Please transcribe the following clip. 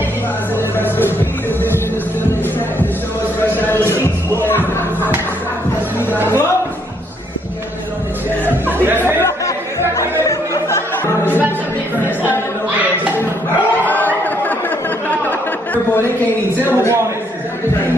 Boy, they can't even tell.